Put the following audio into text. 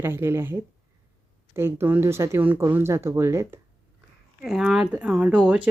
राहिलेले आहेत. ते 1-2 दिवसात येऊन करून जातो बोललेत. ह्या डोच.